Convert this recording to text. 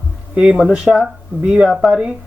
A ಮನುಷ್ಯ, B ವ್ಯಾಪಾರಿ.